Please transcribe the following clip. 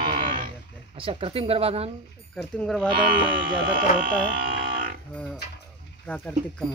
हो जाते हैं। अच्छा, कृत्रिम गर्भाधान? कृत्रिम गर्भाधान ज़्यादातर होता है, प्राकृतिक कम।